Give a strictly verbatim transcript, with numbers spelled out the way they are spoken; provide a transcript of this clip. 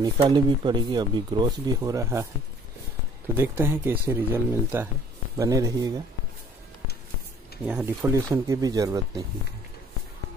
निकालनी भी पड़ेगी, अभी ग्रोथ भी हो रहा है। तो देखते हैं कैसे रिजल्ट मिलता है, बने रहिएगा। यहाँ डिफोलिएशन की भी ज़रूरत नहीं है।